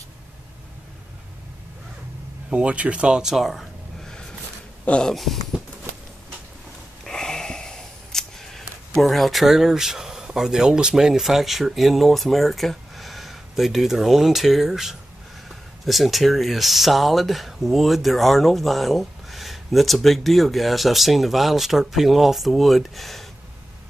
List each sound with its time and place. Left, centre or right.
2.5 s speech: right; by 4.1 s centre
4.8 s speech: centre
5.1 s speech: centre
7.1 s a sound: centre
15.4 s speech: centre